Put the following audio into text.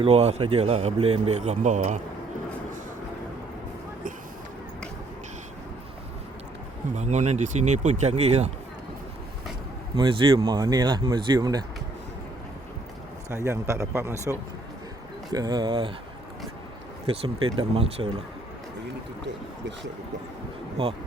Luar sajalah boleh ambil gambar. Bangunan di sini pun canggih lah. Museum, ni lah museum dia. Sayang tak dapat masuk ke kesempitan masa lah. Hari ni tutup, besok buka. Oh.